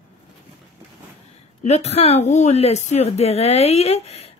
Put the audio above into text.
Le train roule sur des rails.